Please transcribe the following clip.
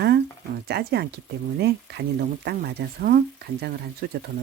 짜지 않기 때문에 간이 너무 딱 맞아서 간장을 한 수저 더.